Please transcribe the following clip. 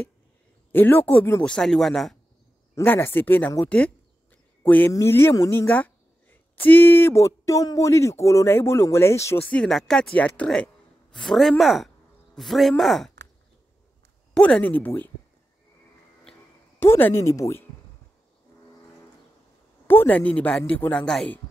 Eloko oyo bino bosali wana, ngai nasepeli nango te. Kohumilie moninga ti botomboli likolo na ye, bolongola ye chaussure na kati ya train. Vraiment, vraiment, mpo na nini boye? Mpo na nini boye? Mpo na nini, bandeko na ngai?